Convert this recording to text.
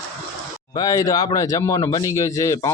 ભાઈ, તો આપણે જમવાનું બની ગયું છે.